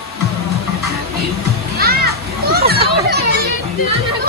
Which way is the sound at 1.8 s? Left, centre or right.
Right.